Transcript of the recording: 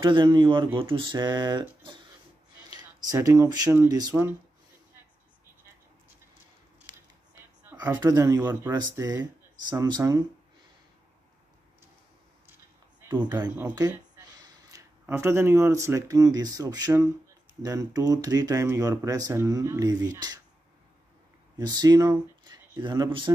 After then you are go to setting option, this one. After then you are press the Samsung 2 time. Okay, after then you are selecting this option, then 2-3 time you are press and leave it. You see now is 100%.